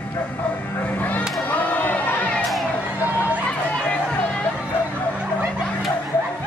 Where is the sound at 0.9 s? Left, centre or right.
Left.